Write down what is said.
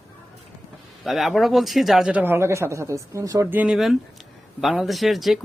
তবে আবারও বলছি, যার যেটা ভালো লাগে সাথে সাথে স্ক্রিনশট দিয়ে নেবেন। বাংলাদেশের যে